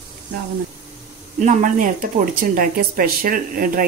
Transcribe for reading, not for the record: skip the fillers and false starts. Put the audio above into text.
ഇതാവുന്നു. നമ്മൾ നേരത്തെ പൊടിച്ചുണ്ടാക്കിയ special dry.